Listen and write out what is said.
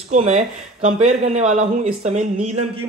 इसको मैं कंपेयर करने वाला हूं इस समय नीलम की।